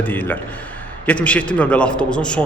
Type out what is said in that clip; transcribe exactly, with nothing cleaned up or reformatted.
Deyirlər. yetmiş yeddi nömrəli avtobusun son.